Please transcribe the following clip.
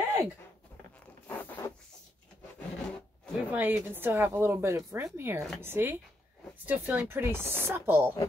Big. We might even still have a little bit of room here, you see? Still feeling pretty supple.